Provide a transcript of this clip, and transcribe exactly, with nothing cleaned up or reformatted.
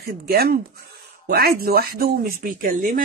جنب وقاعد لوحده ومش بيكلمك.